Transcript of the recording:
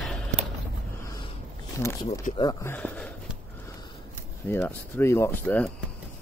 So let's have a look at that. Yeah, that's three lots there.